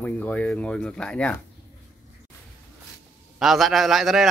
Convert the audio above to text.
Mình ngồi ngược lại nha. Nào, lại ra đây.